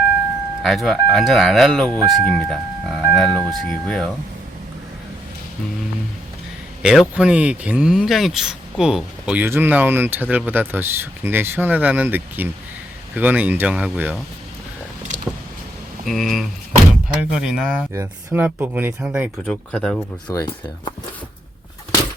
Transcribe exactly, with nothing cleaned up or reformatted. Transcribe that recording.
아주 완전 아날로그식입니다. 아, 아날로그식이고요. 음, 에어컨이 굉장히 춥고 어, 요즘 나오는 차들보다 더 시, 굉장히 시원하다는 느낌, 그거는 인정하고요. 음, 좀 팔걸이나 이런 수납 부분이 상당히 부족하다고 볼 수가 있어요.